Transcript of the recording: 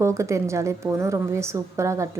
கோக்க தெரிஞ்சாலே போதும், ரொம்பவே சூப்பராக கட்டலாம்.